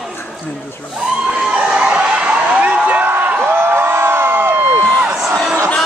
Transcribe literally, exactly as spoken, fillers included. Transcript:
Ninjas.